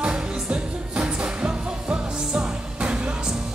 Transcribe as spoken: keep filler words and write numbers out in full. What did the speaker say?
Is then confused love at first sight with lust.